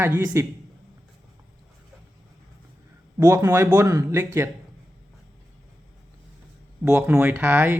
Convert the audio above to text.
20 บวกหน่วยบนเลข 7 บวกหน่วยท้าย